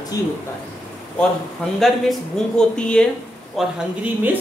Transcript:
होता है। और हंगर मीन्स भूख होती है और हंगरी मीन्स।